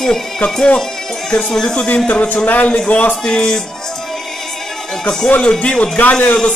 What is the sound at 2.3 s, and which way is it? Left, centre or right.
Speech, left.